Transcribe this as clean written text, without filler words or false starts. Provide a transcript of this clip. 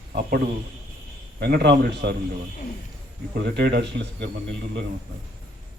అప్పుడు వెంకటరామరెడ్డి సార్ ఉండేవాడు, ఇప్పుడు retired additional SP గారు మన నెల్లూరులోనే ఉంటున్నారు.